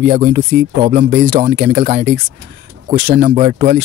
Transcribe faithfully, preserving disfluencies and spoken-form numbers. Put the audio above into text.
We are going to see problem based on chemical kinetics. Question number twelve.